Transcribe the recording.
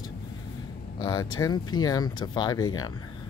10 p.m. to 5 a.m.